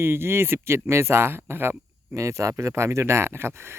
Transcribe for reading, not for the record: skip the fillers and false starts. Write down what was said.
27 เมษายนนะครับ เมษาพฤษภามิถุนายนนะครับ